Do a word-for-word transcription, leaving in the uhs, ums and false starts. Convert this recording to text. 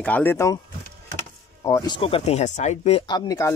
निकाल देता हूँ और इसको करते हैं साइड पे। अब निकाल।